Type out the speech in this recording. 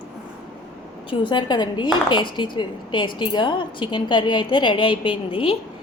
చూసారు కదండి, టేస్టీగా చికెన్ కర్రీ అయితే రెడీ అయిపోయింది.